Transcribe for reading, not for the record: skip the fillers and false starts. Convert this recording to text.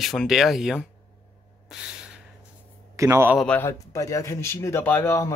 Von der hier. Genau, aber weil halt bei der keine Schiene dabei war, haben wir